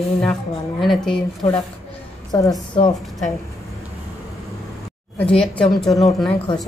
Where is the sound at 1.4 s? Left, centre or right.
Left.